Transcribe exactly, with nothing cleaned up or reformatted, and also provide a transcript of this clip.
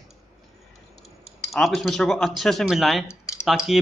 आप इस मिश्रण को अच्छे से मिलाएं ताकि ये।